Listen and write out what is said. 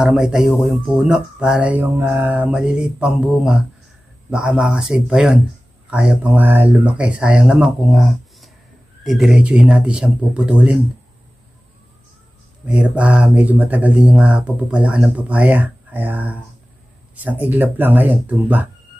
Para maitayo ko yung puno, para yung maliliit pang bunga, baka makasave pa yon. Kaya pa nga lumaki. Sayang naman kung didiretsuhin natin siyang puputulin. Mahirap, medyo matagal din yung pagpapalaki ng papaya. Kaya isang iglap lang ngayon, tumba.